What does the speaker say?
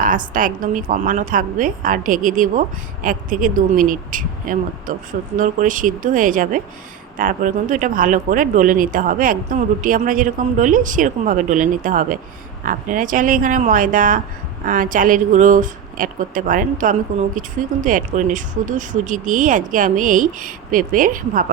আঁচটা একদমই কমানো থাকবে আর ঢেকে দিব 1 থেকে 2 মিনিট এর মতো। সুন্দর করে সিদ্ধ হয়ে যাবে। তারপরে কিন্তু এটা ভালো করে ডলে নিতে হবে। একদম রুটি আমরা যেরকম ডলি সেরকমভাবে ডলে নিতে হবে। আপনারা চাইলে এখানে ময়দা, চালের গুঁড়ো অ্যাড করতে পারেন। তো আমি কোনো কিছুই কিন্তু অ্যাড করিনি, শুধু সুজি দিয়েই আজকে আমি এই পেঁপের ভাপা।